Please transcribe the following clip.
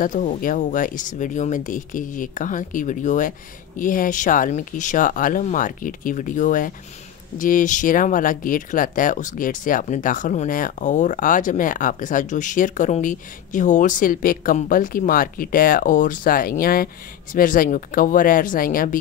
तो हो गया होगा इस वीडियो में देख के ये कहाँ की वीडियो है। ये है शाह आलम की शाह आलम मार्केट की वीडियो है। ये शेरां वाला गेट खुलाता है, उस गेट से आपने दाखिल होना है। और आज मैं आपके साथ जो शेयर करूंगी ये होल सेल पे कंबल की मार्केट है और रज़ाइयाँ हैं, इसमें रज़ाइयों के कवर है, रज़ाइयाँ भी।